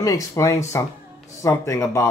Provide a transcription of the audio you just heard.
Let me explain something about.